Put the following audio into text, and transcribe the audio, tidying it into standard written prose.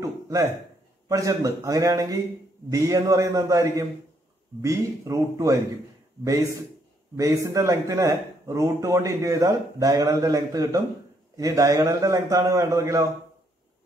2 അല്ലേ പഠിച്ചിട്ടുണ്ട്. അങ്ങനെയാണെങ്കിൽ ഡി എന്ന് പറയുന്നത് എന്തായിരിക്കും? ബി റൂട്ട് 2 ആയിരിക്കും. ബേസിന്റെ ലെങ്ത്തിനെ റൂട്ട് കൊണ്ട് ഇൻറ്റു ചെയ്താൽ ഡയഗണലിന്റെ ലെങ്ത് കിട്ടും. ഇനി ഡയഗണലിന്റെ ലെങ്ത് ആണ് വേണ്ടതെങ്കിലോ?